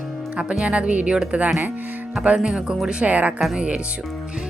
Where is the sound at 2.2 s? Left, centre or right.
Right.